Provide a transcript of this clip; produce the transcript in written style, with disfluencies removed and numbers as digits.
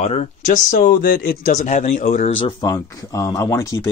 Water, just so that it doesn't have any odors or funk. I want to keep